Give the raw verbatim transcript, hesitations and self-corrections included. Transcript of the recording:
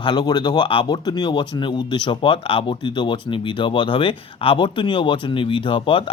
ভালো করে দেখো, আবর্তনীয় বচনের উদ্দেশ্য পদ, আবর্তিত বচনে বিধেয় পদ হবে, আবর্তনীয় বচনে বিধেয় পদ।